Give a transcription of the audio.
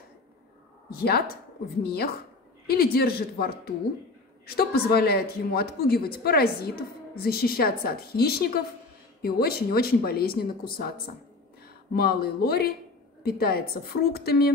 Яд в мех или держит во рту, что позволяет ему отпугивать паразитов, защищаться от хищников и очень-очень болезненно кусаться. Малый лори питается фруктами.